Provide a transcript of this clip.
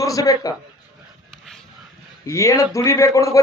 ಸುರಿಸ್ಬೇಕ, ಏನು ದುಡಿಬೇಕು ಅನ್ನೋದು.